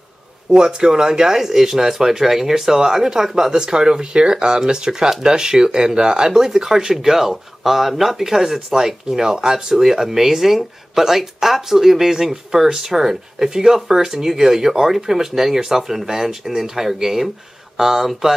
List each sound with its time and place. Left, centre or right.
0.5 s speech: right